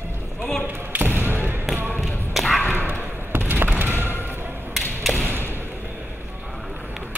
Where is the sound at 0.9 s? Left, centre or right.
Right.